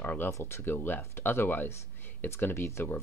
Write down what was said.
our level to go left. Otherwise, it's going to be the